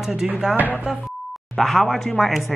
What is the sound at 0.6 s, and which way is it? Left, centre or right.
Speech, right.